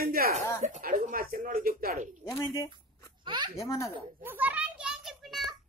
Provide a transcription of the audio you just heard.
అడుగు మా చిన్నోడు చెప్తాడు. ఏమైంది? ఏమన్నది?